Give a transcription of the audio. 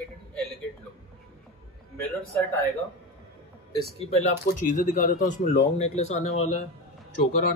Elegant look. Mirror set आएगा। इसकी पहले आपको चीजें दिखा देता हूँ। इसमें लॉन्ग नेकलेस आने वाला है, चोकर।